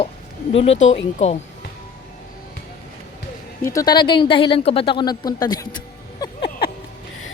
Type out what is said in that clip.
Lulutuin ko. Dito talaga yung dahilan ko ba't ako nagpunta dito.